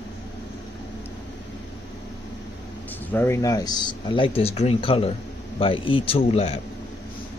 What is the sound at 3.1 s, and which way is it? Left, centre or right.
Speech, centre.